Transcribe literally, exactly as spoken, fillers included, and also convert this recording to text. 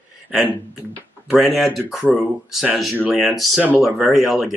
And Branaire Ducru Saint Julien, similar, very elegant.